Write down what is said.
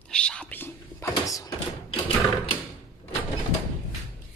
Shopee, pa Amazon.